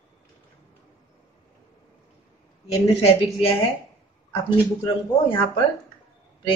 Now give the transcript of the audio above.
ये हमने फैब्रिक लिया है, अपनी बुकरम को यहाँ पर।